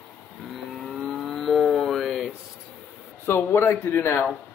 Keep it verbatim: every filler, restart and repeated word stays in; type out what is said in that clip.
Moist. So what I like to do now